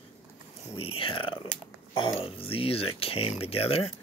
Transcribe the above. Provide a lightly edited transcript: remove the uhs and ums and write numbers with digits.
We have all of these that came together.